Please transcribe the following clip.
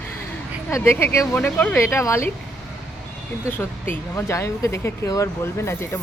দেখে কেউ মনে করবে এটা মালিক, কিন্তু সত্যিই আমার জামাইবাবুকে দেখে কেউ আর বলবে না যে এটা।